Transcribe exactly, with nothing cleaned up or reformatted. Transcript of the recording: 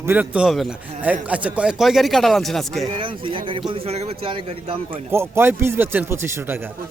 বিরক্ত হবে না। এ, আচ্ছা, কয়- কয় গাড়ি কাঁঠাল আনছেন আজকে? এক গাড়ি পঁচিশশো টাকা বেচছে, আরেক গাড়ির দাম কয় না। ক- কয় পিস বেচছেন পঁচিশশো টাকা?